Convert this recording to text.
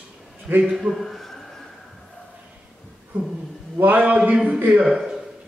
Jacob, why are you here?